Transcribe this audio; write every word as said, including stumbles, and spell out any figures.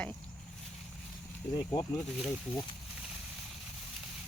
จะได้กบหรือจะได้ปู